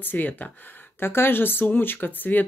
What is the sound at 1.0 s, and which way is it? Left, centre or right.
Speech, left.